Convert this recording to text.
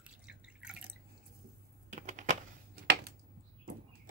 (no speech)